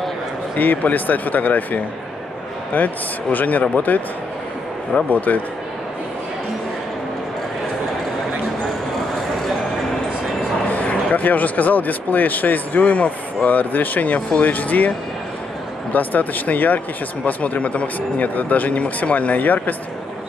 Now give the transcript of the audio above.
И полистать фотографии. Знаете, уже не работает. Работает. Как я уже сказал, дисплей 6 дюймов, разрешение Full HD, достаточно яркий. Сейчас мы посмотрим, это нет, это даже не максимальная яркость.